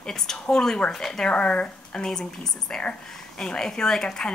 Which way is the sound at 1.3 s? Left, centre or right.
Left.